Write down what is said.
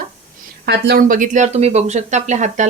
हात लावून बघितल्यावर तुम्ही बघू शकता आपल्या हाताला.